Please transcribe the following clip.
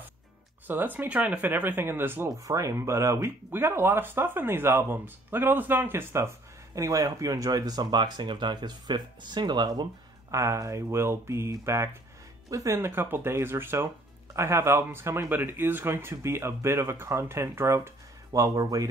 So that's me trying to fit everything in this little frame, but we got a lot of stuff in these albums. Look at all this Donkiss stuff. Anyway, I hope you enjoyed this unboxing of Donkiss' fifth single album. I will be back within a couple days or so. I have albums coming, but it is going to be a bit of a content drought while we're waiting.